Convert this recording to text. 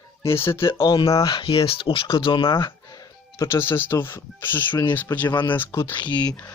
Niestety ona jest uszkodzona. Podczas testów przyszły niespodziewane skutki.